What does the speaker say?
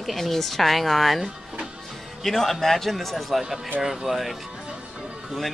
And he's trying on. You know, imagine this as like a pair of like linen.